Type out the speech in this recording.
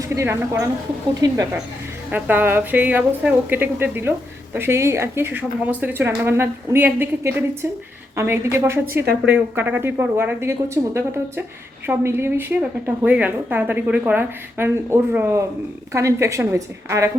দিয়ে রান্না করানো খুব কঠিন ব্যাপার। তা সেই অবস্থায় ও কেটে কুটে দিল। তো সেই আর কি সব সমস্ত কিছু রান্নাবান্না উনি একদিকে কেটে দিচ্ছেন, আমি একদিকে বসাচ্ছি, তারপরে ও কাটাকাটির পর ও আর একদিকে করছে। মধ্যে কথা হচ্ছে সব মিলিয়ে মিশিয়ে ব্যাপারটা হয়ে গেল তাড়াতাড়ি করে করা, কারণ ওর কান ইনফেকশন হয়েছে আর এখন।